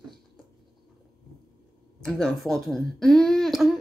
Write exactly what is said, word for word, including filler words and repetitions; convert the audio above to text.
I'm getting full too. Mm-hmm.